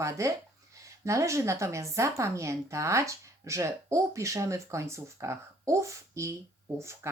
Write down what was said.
Należy natomiast zapamiętać, że U piszemy w końcówkach ów i ówka.